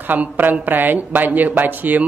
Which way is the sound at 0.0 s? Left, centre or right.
Right.